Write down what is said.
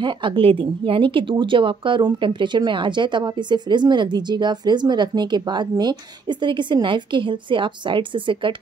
है अगले दिन, यानी कि दूध जब आपका रूम टेम्परेचर में आ जाए तब आप इसे फ्रिज में रख दीजिएगा। फ्रिज में रखने के बाद में इस तरीके से नाइफ़ की हेल्प से आप साइड से इसे कट।